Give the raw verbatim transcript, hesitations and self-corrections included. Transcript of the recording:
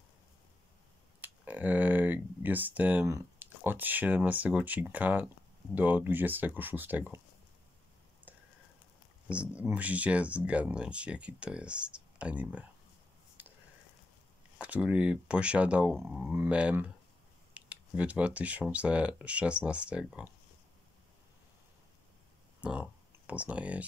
E, jestem od siedemnastego odcinka do dwudziestego szóstego. Z- musicie zgadnąć, jaki to jest anime, który posiadał mem w dwa tysiące szesnastym. No, poznajecie.